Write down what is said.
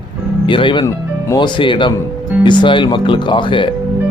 இறைவன் மோசேயிடம் இஸ்ராயேல் மக்களுக்காக